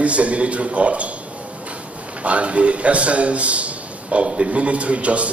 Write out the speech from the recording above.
This is a military court, and the essence of the military justice.